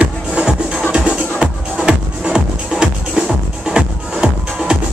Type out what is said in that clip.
(no speech)